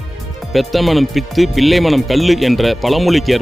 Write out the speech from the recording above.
பெத்த மனம் பித்து பிள்ளை மனம் கல்லு என்ற பழமொழிக்கு.